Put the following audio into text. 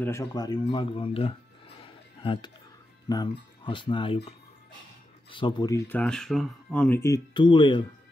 Akvárium megvan, de hát nem használjuk szaporításra. Ami itt túlél,